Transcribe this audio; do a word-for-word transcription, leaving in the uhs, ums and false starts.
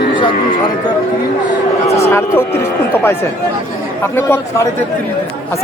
আচ্ছা, সাড়ে চৌত্রিশ পর্যন্ত পাইছেন। আপনি কত? সাড়ে তেত্রিশ। আচ্ছা।